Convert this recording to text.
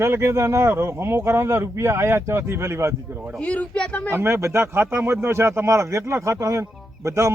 પેલા કે ના હમો કરવાના રૂપિયા આયા ચોથી પેલી વાત કરો વડો. ઈ રૂપિયા તમે અમે બધા ખાતામાં જ ન છે, તમારા જેટલા ખાતા છે ને બધા.